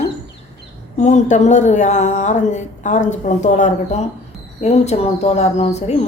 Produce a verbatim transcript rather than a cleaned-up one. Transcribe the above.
மூணு tumbler orange orange பழம் தோலாக இருக்கட்டும், எலுமிச்சம்பழம் தோலாக இருந்தாலும் சரி.